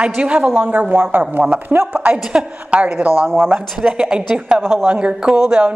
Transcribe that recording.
I do have a longer warm up. Nope, I already did a long warm up today. I do have a longer cool down.